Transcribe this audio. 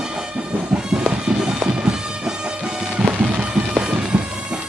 (no speech)